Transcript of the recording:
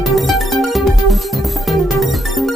(no speech)